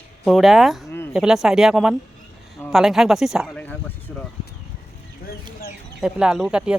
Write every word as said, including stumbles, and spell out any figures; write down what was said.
বৰুদা, এইফালে চাই দিয়া অকণমান। পালেং শাক বাচিছা? পালেং শাক বাচিছোঁ ৰ। এইফালে আলু কাটি।